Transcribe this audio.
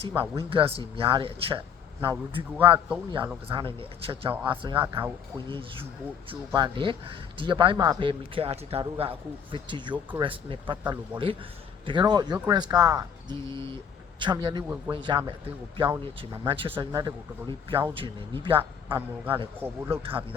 မှာ wingers တွေများတဲ့အချက်နောက် Rodrigo က3နေရာလုံးကစားနိုင်တဲ့အချက်ကြောင့်အာဆင်နယ်ကဒါကိုအခွင့်အရေးယူဖို့ကြိုးပမ်းတယ်ဒီအပိုင်းမှာပဲ Mikel Arteta တို့ကအခု Victor Gyökeres နဲ့ပတ်သက်လို့ပေါ့လေ။တကယ်တော့ Gyökeres ကဒီချန်ပီယံလိဝင်ခွင့်ရမယ့်အသင်းကိုပြောင်းနေတဲ့အချိန်မှာ Manchester United ကိုတော်တော်လေးပြောင်းချင်တယ်။နည်းပြအမွန်ကလည်းခေါ်ဖို့လုပ်ထားပြီး